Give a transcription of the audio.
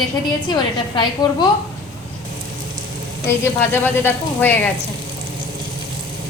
রেখে দিয়েছি, এবার এটা ফ্রাই করব। এই যে ভাজা ভাজা দেখো হয়ে গেছে।